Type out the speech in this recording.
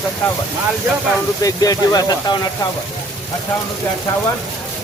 57, 57 રૂપિયા 1, 2, 2.5 વાર, 57, 58, 58 રૂપિયા, 58.